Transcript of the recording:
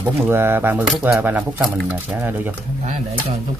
40, 30 phút, 35 phút sau mình sẽ đưa vô. Để cho chút.